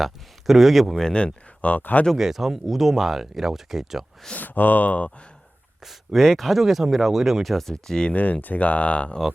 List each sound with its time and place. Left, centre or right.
0.0 s speech: centre
1.0 s speech: left
1.7 s speech: left
2.1 s speech: centre
4.4 s speech: left
5.8 s speech: centre
8.1 s speech: left